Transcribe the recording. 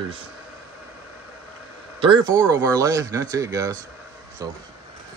There's 3 or 4 over our left, and that's it, guys. So.